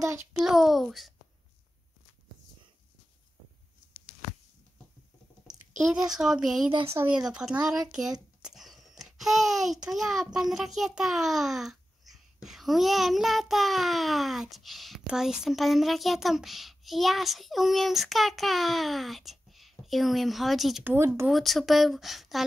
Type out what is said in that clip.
Dać plus. Idę sobie do pana Rakiety. Hej, to ja, pan Rakieta. Umiem latać, bo jestem panem Rakietą. Ja umiem skakać. I umiem chodzić, but, but, super.